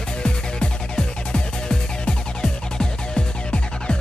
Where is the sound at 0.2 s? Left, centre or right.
Left.